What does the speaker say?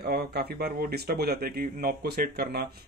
काफ़ी बार वो डिस्टर्ब हो जाता है कि नॉब को सेट करना।